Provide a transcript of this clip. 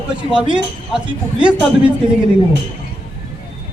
चौकशी व्हावी अशी कुठलीच तजवीज केली गेलेली नाही.